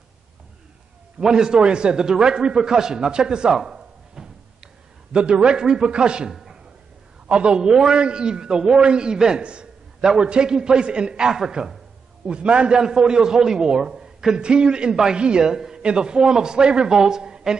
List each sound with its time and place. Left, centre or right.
1.2 s a man's voice: centre
6.3 s a sound: centre
7.2 s a man's voice: centre
12.3 s a man's voice: right